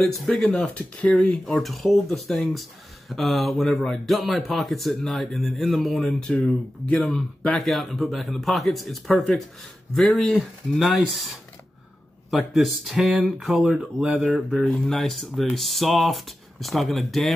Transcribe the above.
It's big enough to carry or to hold the things whenever I dump my pockets at night and then in the morning to get them back out and put back in the pockets. It's perfect. Very nice, like this tan colored leather. Very nice, very soft. It's not going to damage.